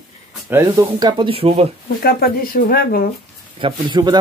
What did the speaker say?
Aí eu tô com capa de chuva. Com capa de chuva é bom. Capa de chuva dá.